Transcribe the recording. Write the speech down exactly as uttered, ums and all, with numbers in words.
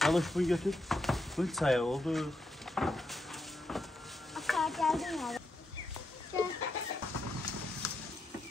Alış bunu götür. Bu çaya oldu. Ata geldin ya. Gel.